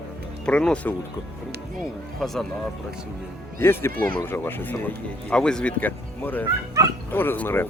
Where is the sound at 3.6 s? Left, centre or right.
Centre.